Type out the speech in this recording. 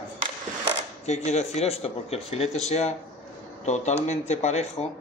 ¿Qué quiere decir esto? Porque el filete sea totalmente parejo.